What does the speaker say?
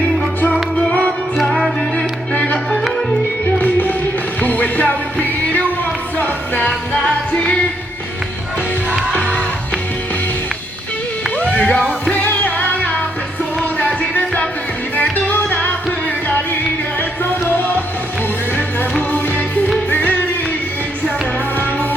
걱정도 다들은 내가 아니면 후회 따윈 필요 없어. 난 아직 뜨거운 태양 앞에 쏟아지는 땀들이 내 눈앞을 가리려 했어도 푸르른 나무의 그늘이 있잖아.